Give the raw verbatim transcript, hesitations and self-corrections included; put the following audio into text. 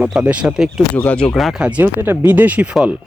তাদের সাথে একটু যোগাযোগ রাখা, যেহেতু এটা বিদেশি ফল।